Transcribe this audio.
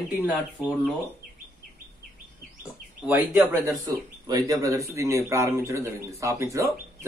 1904లో వైద్య బ్రదర్స్ దీన్ని ప్రారంభించడం జరిగింది, స్థాపించడం.